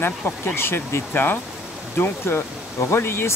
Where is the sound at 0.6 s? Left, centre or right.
Left.